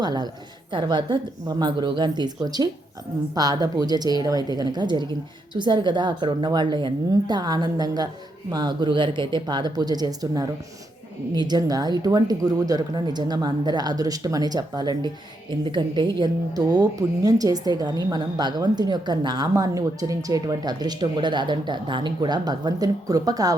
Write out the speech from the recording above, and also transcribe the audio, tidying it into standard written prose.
అలా తర్వాత మా గురువుగారిని తీసుకొచ్చి పాద పూజ చేయడం అయితే కనుక జరిగింది. చూశారు కదా, అక్కడ ఉన్న వాళ్ళు ఎంత ఆనందంగా మా గురుగారికి అయితే పాద పూజ చేస్తున్నారు. నిజంగా ఇటువంటి గురువు దొరకడం నిజంగా మా అందరి అదృష్టం అనే చెప్పాలండి. ఎందుకంటే ఎంతో పుణ్యం చేస్తే కానీ మనం భగవంతుని యొక్క నామాన్ని ఉచ్చరించేటువంటి అదృష్టం కూడా రాదంట. దానికి కూడా భగవంతుని కృప కావాలి.